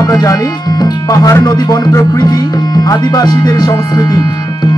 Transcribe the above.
আমরা জানি পাহাড়, নদী, বন, প্রকৃতি, আদিবাসীদের সংস্কৃতি।